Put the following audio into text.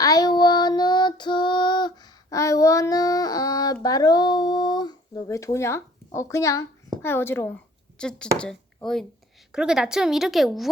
I wanna borrow. 너 왜 도냐? 어, 그냥. 아, 어지러워. 쯔쯔쯔. 어이, 그렇게 나처럼 이렇게.